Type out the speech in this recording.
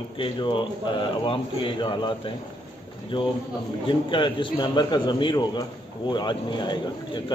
के जो अवाम के जो हालात हैं, जो जिनका जिस मेंबर का ज़मीर होगा वो आज नहीं आएगा।